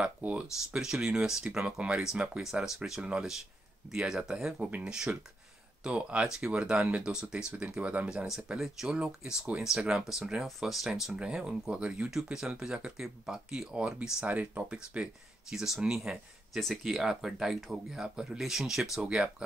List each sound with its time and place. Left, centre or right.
0.0 s speech: right
0.7 s speech: centre
8.3 s speech: centre; by 15.0 s right
15.5 s speech: centre
18.9 s speech: centre